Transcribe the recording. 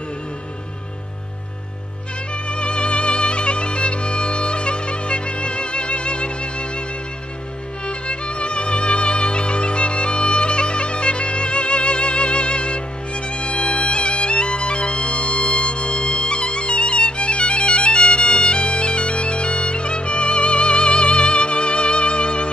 (no speech)